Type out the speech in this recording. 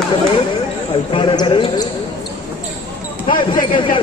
Alfaro pa rin. 5 seconds.